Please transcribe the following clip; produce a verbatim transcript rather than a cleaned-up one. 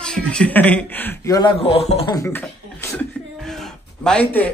Io la conca. Maite.